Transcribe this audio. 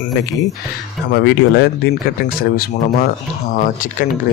இன்றைக்கி நம்ம வீடியோவில் தீன் கேட்ரிங் சர்வீஸ் மூலமாக சிக்கன்.